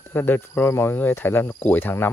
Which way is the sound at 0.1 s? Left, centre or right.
Centre.